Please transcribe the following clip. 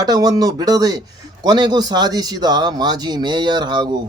ಹಠವನ್ನು ಬಿಡದೆ ಕೊನೆಗೂ ಸಾಧಿಸಿದ ಮಾಜಿ ಮೇಯರ್ ಹಾಗೂ.